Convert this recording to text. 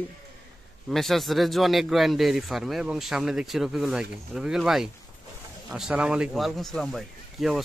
Messrs Rezwan agro and dairy ফার্মে এবং সামনে দেখছি রফিকুল ভাইকে। রফিকুল ভাই, আসসালামু আলাইকুম। ওয়ালাইকুম সালাম ভাই। কি অবস্থা?